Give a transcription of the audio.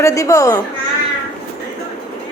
করে দিব।